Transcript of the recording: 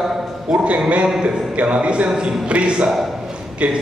Urgen mentes que analicen sin prisa, que